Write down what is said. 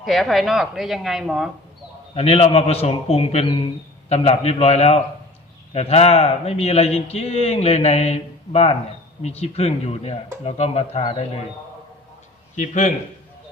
แผลภายนอกหรือยังไงหมอ อันนี้เรามาผสมปรุงเป็นตำรับเรียบร้อยแล้ว แต่ถ้าไม่มีอะไรจริงๆเลยในบ้านเนี่ย มีขี้ผึ้งอยู่เนี่ย เราก็มาทาได้เลย ขี้ผึ้ง